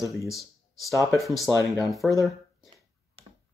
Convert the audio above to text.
Of these. Stop it from sliding down further.